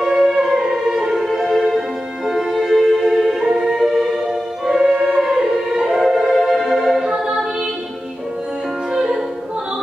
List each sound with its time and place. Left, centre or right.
0.0 s music: centre
3.2 s music: centre
7.0 s music: centre
8.9 s music: centre